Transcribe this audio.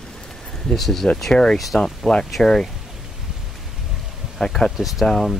This is a cherry stump, black cherry. I cut this down.